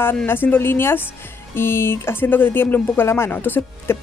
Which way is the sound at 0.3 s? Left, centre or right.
Left.